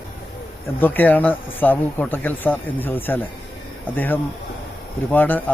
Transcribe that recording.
എന്തൊക്കെയാണ് സാബു കോട്ടക്കൽ സാർ എന്ന് ചോദിച്ചാൽ, അദ്ദേഹം ഒരുപാട്